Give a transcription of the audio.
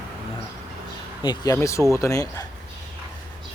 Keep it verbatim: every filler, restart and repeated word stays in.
นะฮะ นี่เกียร์มิตซูตัวนี้